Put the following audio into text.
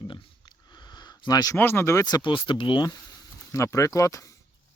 Значить, можна дивитися по стеблу, наприклад.